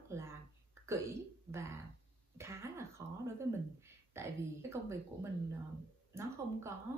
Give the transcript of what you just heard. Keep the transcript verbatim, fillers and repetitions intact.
Là kỹ và khá là khó đối với mình, tại vì cái công việc của mình nó không có.